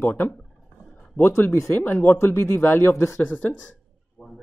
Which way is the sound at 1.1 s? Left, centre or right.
Left.